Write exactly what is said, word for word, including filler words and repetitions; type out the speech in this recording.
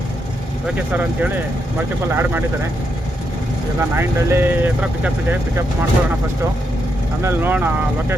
Okay sir ಅಂತೇಳಿ multiple add ಮಾಡಿದ್ದಾರೆ. ಎಲ್ಲ ನಾಯಂಡಹಳ್ಳಿ ಹತ್ರ ಪಿಕಪ್ ಇದೆ. ಪಿಕಪ್ ಮಾಡ್ಕೊಳ್ಳೋಣ ಫಸ್ಟು, ಆಮೇಲೆ ನೋಡೋಣ. ಲೊಕೇಶನ್.